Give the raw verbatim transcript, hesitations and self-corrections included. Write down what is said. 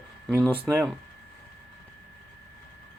Мінусним.